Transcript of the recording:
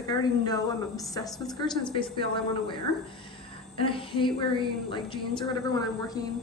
I already know I'm obsessed with skirts and it's basically all I want to wear. And I hate wearing like jeans or whatever when I'm working.